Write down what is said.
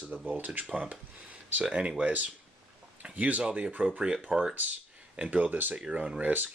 Of the voltage pump. So anyways, use all the appropriate parts and build this at your own risk.